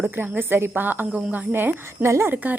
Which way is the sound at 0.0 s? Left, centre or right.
Right.